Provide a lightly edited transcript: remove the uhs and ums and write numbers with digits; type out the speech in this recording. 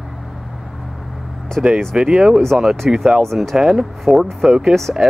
Today's video is on a 2010 Ford Focus